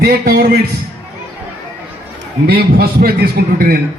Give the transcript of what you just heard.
ఇదే టోర్నమెంట్స్ మేము first prize తీసుకుంటుంటే నేను.